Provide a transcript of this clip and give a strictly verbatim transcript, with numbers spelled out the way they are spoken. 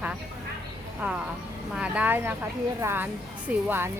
อ่ามาได้นะคะที่ร้านศิวา